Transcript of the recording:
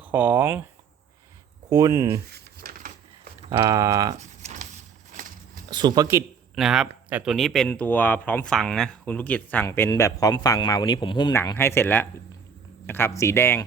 ของ คุณ สุภกิจนะครับ แต่ตัวนี้เป็นตัวพร้อมฟังนะ คุณสุภกิจสั่งเป็นแบบพร้อมฟังมาวันนี้ผมหุ้มหนังให้เสร็จแล้ว นะครับ สีแดง